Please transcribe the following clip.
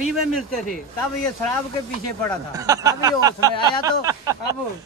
Free में मिलते थे, तब ये शराब के पीछे पड़ा था। अभी होश में आया तो अब।